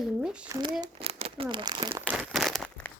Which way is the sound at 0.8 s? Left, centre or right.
Right.